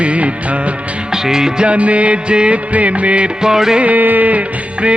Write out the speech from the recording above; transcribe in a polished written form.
মিঠা, সেই জানে যে প্রেমে পড়ে।